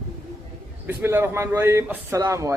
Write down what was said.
बिस्मिल्लाहिर्रहमानिर्रहीम, अस्सलाम।